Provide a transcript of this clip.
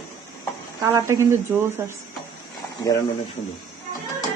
কালারটা কিন্তু জোস আসছে। গ্যারান অনেক সুন্দর।